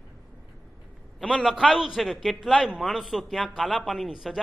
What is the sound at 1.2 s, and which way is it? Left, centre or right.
Speech, centre.